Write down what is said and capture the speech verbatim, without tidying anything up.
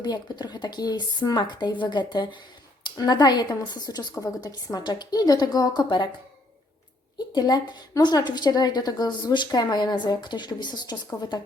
Jakby trochę taki smak tej wegety. Nadaje temu sosu czosnkowego taki smaczek. I do tego koperek. I tyle. Można oczywiście dodać do tego z łyżkę majonezu, jak ktoś lubi sos czosnkowy tak.